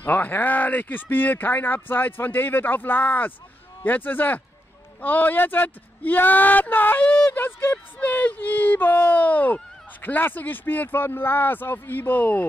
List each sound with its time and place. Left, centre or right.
0.0 s speech: left